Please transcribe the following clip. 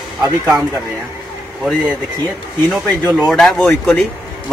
अभी काम कर रहे हैं। और ये देखिए तीनों पे जो लोड है वो इक्वली।